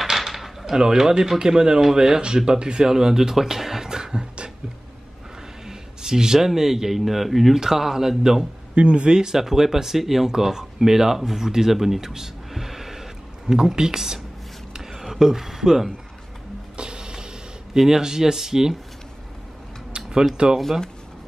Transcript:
Alors, il y aura des Pokémon à l'envers, j'ai pas pu faire le 1, 2, 3, 4. Si jamais il y a une ultra rare là-dedans, une V, ça pourrait passer et encore. Mais là, vous vous désabonnez tous. Goupix. Énergie acier. Voltorb.